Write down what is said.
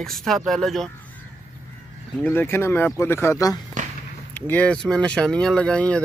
Mix था पहले जो, ये देखें ना, मैं आपको दिखाता हूँ, ये इसमें निशानियाँ लगाई हैं।